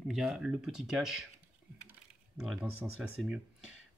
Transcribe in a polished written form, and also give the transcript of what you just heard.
Il y a le petit cache. Voilà, dans ce sens-là, c'est mieux.